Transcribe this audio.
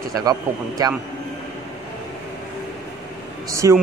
Trả góp 0%. Siêu.